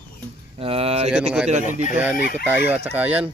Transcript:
So, yan, mga idol, Ikot-ikutin natin dito. Ayan, ikot tayo at saka yan.